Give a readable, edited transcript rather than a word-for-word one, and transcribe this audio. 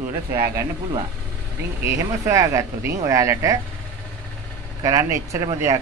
දුර සොයාගන්න පුළුවන්. ඉතින් එහෙම සොයාගත්තොත් ඔයාලට කරන්න එච්චරම දෙයක්.